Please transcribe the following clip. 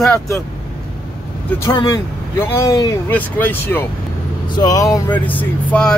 Have to determine your own risk ratio. So I already seen 5.